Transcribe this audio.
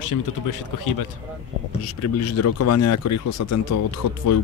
Ešte mi to tu bude všetko chýbať. Môžeš priblížiť rokovanie, ako rýchlo sa tento odchod tvoj